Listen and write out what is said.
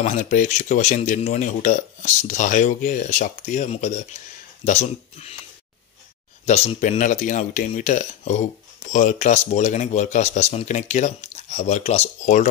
මම හිතන්නේ ප්‍රේක්ෂක වශයෙන් දෙන්න ඕනේ ඔහුට සහයෝගය, ශක්තිය. මොකද දසුන් පෙන්නලා තියෙන විටෙන් විට ඔහු world class bowler කෙනෙක්, world class batsman කෙනෙක් කියලා, world class all.